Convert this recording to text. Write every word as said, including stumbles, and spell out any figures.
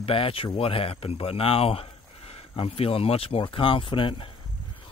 Batch or what happened, but now I'm feeling much more confident.